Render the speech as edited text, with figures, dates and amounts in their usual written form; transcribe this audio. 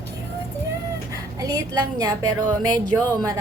Cute, yeah! Ang liit lang niya, pero medyo marami.